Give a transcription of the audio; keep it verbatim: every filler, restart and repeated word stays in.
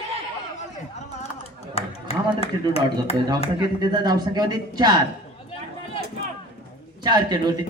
हा मात्र चेंडू डॉट जातोय. धावसंख्या तिथे, धावसंख्येमध्ये चार. चार चेंडूवरती.